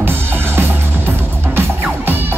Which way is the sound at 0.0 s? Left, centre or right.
Right.